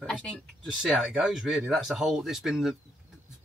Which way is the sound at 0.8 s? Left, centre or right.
Centre.